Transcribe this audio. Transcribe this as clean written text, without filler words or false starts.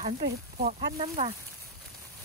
อันไปเพาะพันธุ์นำว่ะ